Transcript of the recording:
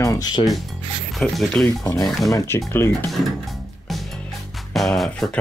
Chance to put the gloop on it, the magic gloop, for a